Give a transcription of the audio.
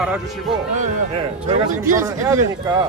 알아주시고, 예, 저희가 지금 이거를 해야 되니까.